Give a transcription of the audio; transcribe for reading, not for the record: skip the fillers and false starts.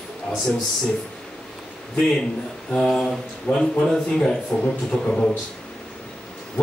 Ourselves safe. Then one other thing I forgot to talk about.